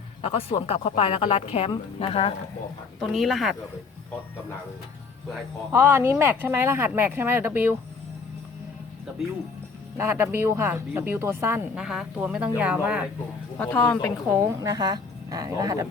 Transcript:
แล้วก็สวมกลับเข้าไปแล้วก็รัด clamp นะคะ ตรงนี้รหัส ทดกำลังเพื่อให้พอ อ๋ออันนี้แม็กใช่ไหมรหัสแม็กใช่ไหมหรือ W W รหัส W ค่ะ W ตัวสั้นนะคะ ตัวไม่ต้องยาวมาก เพราะท่อมันเป็นโค้งนะคะรหัส